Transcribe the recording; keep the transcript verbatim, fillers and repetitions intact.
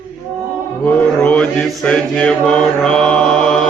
Богородице Дево.